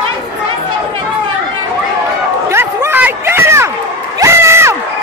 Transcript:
That's right! Get him! Get him!